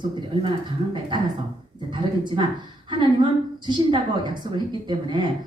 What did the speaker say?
약속들이 얼마나 강한가에 따라서 이제 다르겠지만 하나님은 주신다고 약속을 했기 때문에.